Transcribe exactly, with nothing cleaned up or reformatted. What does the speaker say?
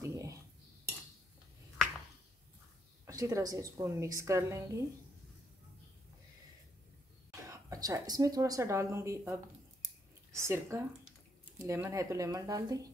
दिए। अच्छी तरह से इसको मिक्स कर लेंगे। अच्छा, इसमें थोड़ा सा डाल दूंगी अब सिरका, लेमन है तो लेमन डाल दें।